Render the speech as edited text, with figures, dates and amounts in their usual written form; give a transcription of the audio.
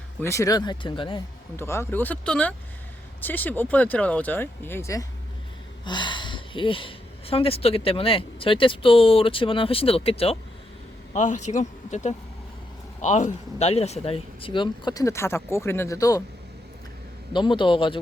온실은 하여튼 간에 온도가, 그리고 습도는 75%라고 나오죠. 이게 이제 이게 상대 습도기 때문에 절대 습도로 치면은 훨씬 더 높겠죠. 아, 지금 어쨌든 아, 난리 났어요, 난리. 지금 커튼도 다 닫고 그랬는데도 너무 더워가지고.